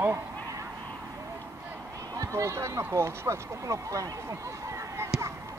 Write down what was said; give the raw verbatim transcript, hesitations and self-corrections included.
Ball, diagonal ball, switch, open up flank. Come on.